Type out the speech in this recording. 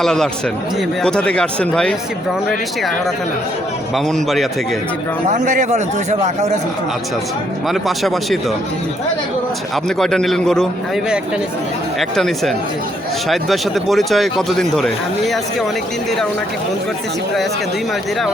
আলাদা আসছেন? কোথা থেকে আসছেন ভাই? ব্রাউন ডিস্ট্রিক্ট, আখাউড়া থানা। বামুনবাড়িয়া থেকে। ব্রাহ্মণবাড়িয়া বলেন তো, সব আখাউড়া। আচ্ছা আচ্ছা, মানে পাশাপাশি তো। আচ্ছা, আপনি কয়টা নিলেন গরু? আমি ভাই একটা নিয়েছি। একটা নিছেন। শাহিদ ভাইয়ের সাথে পরিচয় কতদিন ধরে? আমি আজকে অনেক দিন ধরে ওনাকে ফোন করতেছি, প্রায় আজকে 2 মাস ধরে।